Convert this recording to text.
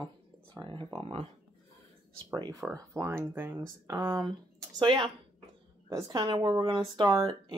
Sorry, I have all my spray for flying things. So yeah, that's kind of where we're going to start.